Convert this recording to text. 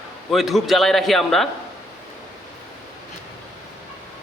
ওই ধূপ জ্বালায় রাখি আমরা।